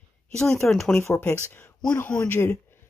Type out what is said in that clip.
He's only third in 24 picks, 100.